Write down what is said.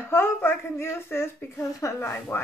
I hope I can use this because I like white.